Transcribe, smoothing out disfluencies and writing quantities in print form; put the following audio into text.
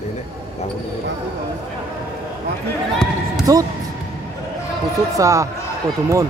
Sút. Một sút xa của thủ môn.